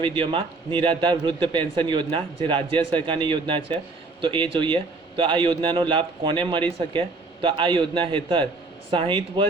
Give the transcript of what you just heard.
વિડીયોમાં નિરાધાર વૃદ્ધ પેન્શન યોજના, જે રાજ્ય સરકારની યોજના છે, તો એ જોઈએ. તો આ યોજનાનો લાભ કોને મળી શકે? તો આ યોજના હેઠળ 60 વર્ષ.